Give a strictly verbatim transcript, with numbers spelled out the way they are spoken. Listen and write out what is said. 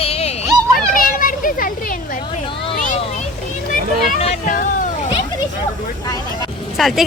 ट्रेनवरती चल, ट्रेनवर, ट्रेन. चालते.